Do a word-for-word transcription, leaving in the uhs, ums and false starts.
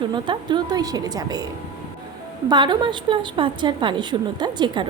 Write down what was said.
শূন্যতা দ্রুতই সেরে যাবে। বারো মাস প্লাস বাচ্চার পানি শূন্যতা যে কারণে।